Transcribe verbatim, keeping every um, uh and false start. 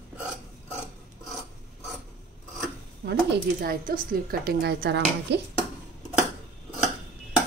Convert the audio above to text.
ನೋಡಿ, ಈಗ ಇದಾಯಿತು, ಸ್ಲೀವ್ ಕಟ್ಟಿಂಗ್ ಆಯಿತು ಆರಾಮಾಗಿ.